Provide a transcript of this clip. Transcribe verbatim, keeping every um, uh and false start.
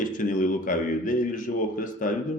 Чинили лукаві юдеї від живого Христа.